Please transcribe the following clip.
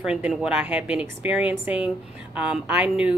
Than what I had been experiencing. I knew